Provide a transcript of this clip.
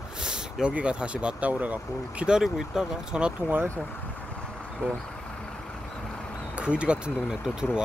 여기가 다시 맞다고 그래갖고 기다리고 있다가 전화통화해서 뭐 그지 같은 동네 또 들어와.